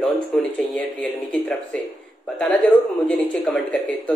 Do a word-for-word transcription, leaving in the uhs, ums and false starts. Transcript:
Launch होने चाहिए Realme की तरफ से, बताना जरूर मुझे नीचे कमेंट करके। तो।